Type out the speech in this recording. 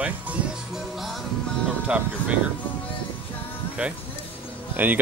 Over top of your finger. Okay. And you